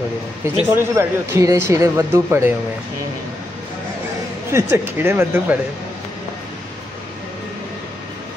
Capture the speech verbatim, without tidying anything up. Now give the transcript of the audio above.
पीछे थोड़ी सी बैटरी होती है। कीड़े शीड़े वद्दू पड़े हुए हैं। पीछे कीड़े वद्दू पड़े।